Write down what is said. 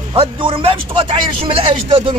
Ad tdewrem mamec tuɣa tɛicem lajdad-nwem.